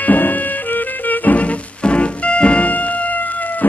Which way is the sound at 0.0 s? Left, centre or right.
Left.